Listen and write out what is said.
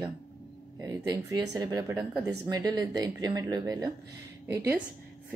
Here is the inferior cerebellar peduncle. This middle is the inferior medullary velum. It is